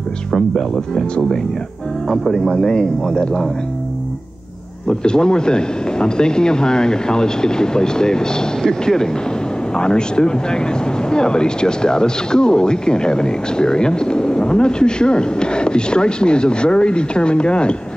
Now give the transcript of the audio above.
From Bell of Pennsylvania. I'm putting my name on that line. Look, there's one more thing. I'm thinking of hiring a college kid to replace Davis. You're kidding. Honor student. Yeah, but he's just out of school. He can't have any experience. I'm not too sure. He strikes me as a very determined guy.